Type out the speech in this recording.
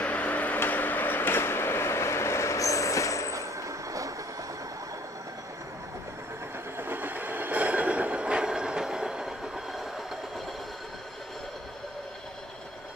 (no speech)